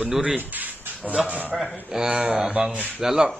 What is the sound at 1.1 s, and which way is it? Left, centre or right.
Speech, right.